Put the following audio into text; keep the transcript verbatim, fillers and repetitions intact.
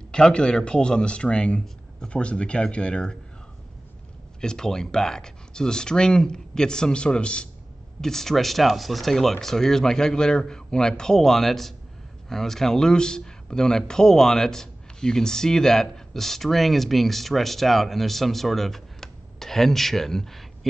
Calculator pulls on the string, the force of the calculator is pulling back. So the string gets some sort of, gets stretched out. So let's take a look. So here's my calculator. When I pull on it, it was kind of loose, but then when I pull on it, you can see that the string is being stretched out and there's some sort of tension.